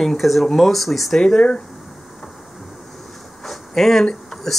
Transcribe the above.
Because it'll mostly stay there. And